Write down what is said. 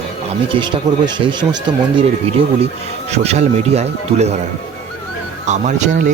আমি চেষ্টা করব সেই সমস্ত মন্দিরের ভিডিওগুলি সোশ্যাল মিডিয়ায় তুলে ধরার। আমার চ্যানেলে।